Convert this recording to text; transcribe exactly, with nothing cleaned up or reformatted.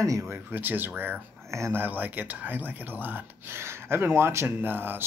Anyway, which is rare, and I like it. I like it a lot. I've been watching uh,